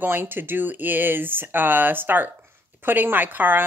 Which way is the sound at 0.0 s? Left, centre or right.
Right.